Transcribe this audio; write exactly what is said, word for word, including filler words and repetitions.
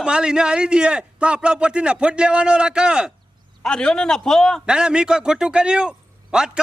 માલ એને હારી દઈએ તો આપણા ઉપરથી નફો જ લેવાનો રાખે. આ રહ્યો ને નફો. ના ના, મેં કોઈ ખોટું કર્યું? વાત.